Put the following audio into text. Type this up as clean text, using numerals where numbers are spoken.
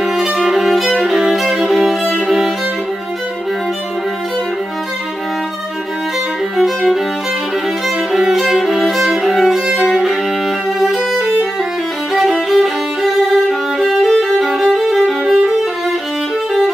(no speech)